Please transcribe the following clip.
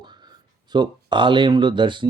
So ఆలయంలో.